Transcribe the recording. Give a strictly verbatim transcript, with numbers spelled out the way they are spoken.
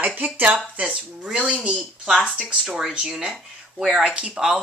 I picked up this really neat plastic storage unit where I keep all